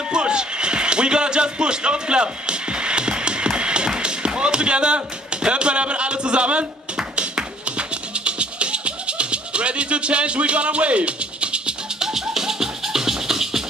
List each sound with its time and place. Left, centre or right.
0.1 s basketball bounce: right
4.4 s speech: right
7.2 s music: right
12.0 s music: centre